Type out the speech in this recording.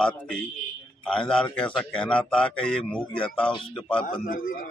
बात की। थानेदार का ऐसा कहना था कि ये मुखिया था, उसके पास बंदूक थी।